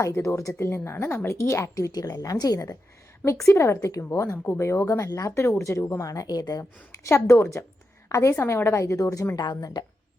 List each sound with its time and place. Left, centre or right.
0.0 s a woman's voice: left
1.9 s a woman's voice: left
3.4 s a woman's voice: left
6.1 s a woman's voice: left